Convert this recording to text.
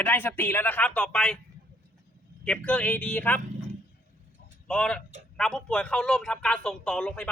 ได้สติแล้วนะครับ ต่อไป เก็บเครื่อง AED ครับ รอนำผู้ป่วยเข้าร่มทำการส่งต่อโรงพยาบาล